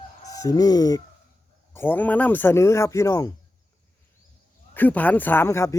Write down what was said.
สิมีของมานำเสนอครับพี่น้อง คือผานสามครับ